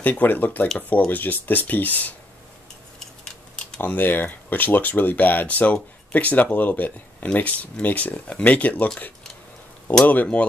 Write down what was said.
I think what it looked like before was just this piece on there, which looks really bad. So fix it up a little bit and make it look a little bit more.